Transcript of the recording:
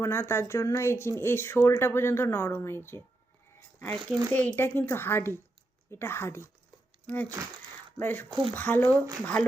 না, তার জন্য এই শোলটা পর্যন্ত নরম হয়েছে। আর কিন্তু এইটা কিন্তু হার্ডি, এটা হার্ডি, ঠিক আছে? বেশ খুব ভালো ভালো।